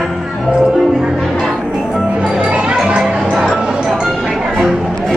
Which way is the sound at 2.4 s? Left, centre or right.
Right.